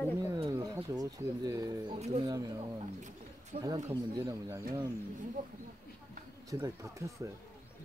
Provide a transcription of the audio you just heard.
고민을 하죠. 지금 이제 어떤 거냐면 가장 큰 문제는 뭐냐면 지금까지 버텼어요.